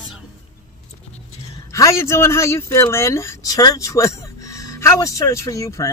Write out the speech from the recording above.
How you doing? How you feeling? How was church for you, Prince?